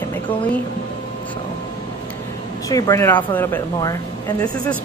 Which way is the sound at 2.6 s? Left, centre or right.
Centre.